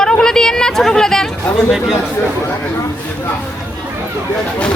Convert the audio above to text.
বড়গুলো দিয়েন না, ছোটগুলো দেন।